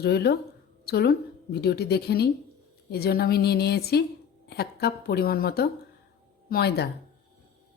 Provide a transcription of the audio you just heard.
রইল। চলুন ভিডিওটি দেখে নিই। এজন্য আমি নিয়ে নিয়েছি 1 কাপ পরিমাণ মতো ময়দা।